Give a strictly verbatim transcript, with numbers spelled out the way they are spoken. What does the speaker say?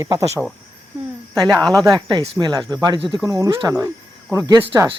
এই পাতা সহ, তাহলে আলাদা একটা স্মেল আসবে। বাড়ি যদি কোনো অনুষ্ঠান হয়, কোনো গেস্ট আসে।